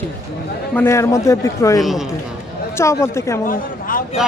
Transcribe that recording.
মানে এর মধ্যে বিক্রয়ের মধ্যে চাও বলতে কেমন?